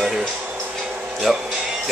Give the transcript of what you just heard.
Right here. Yep.